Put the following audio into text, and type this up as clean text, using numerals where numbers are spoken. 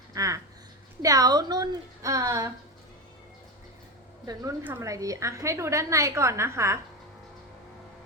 อ่ะ เดี๋ยวนุ่นทำอะไรดี อ่ะ ให้ดูด้านในก่อนนะคะ